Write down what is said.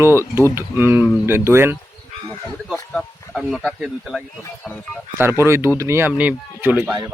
দুধ দোয়েন? মোটামুটি 10টা আর 9টা থেকে দুইটা লাগে, 10টা 10:30। তারপর ওই দুধ নিয়ে আপনি চলে বাইরে।